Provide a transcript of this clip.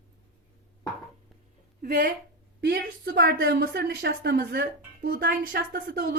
Ve 1 su bardağı mısır nişastamızı, buğday nişastası da olur.